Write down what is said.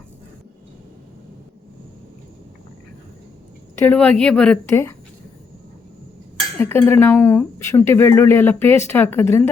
ತೆಳುವಾಗಿಯೇ ಬರುತ್ತೆ, ಯಾಕಂದರೆ ನಾವು ಶುಂಠಿ ಬೆಳ್ಳುಳ್ಳಿ ಎಲ್ಲ ಪೇಸ್ಟ್ ಹಾಕೋದ್ರಿಂದ.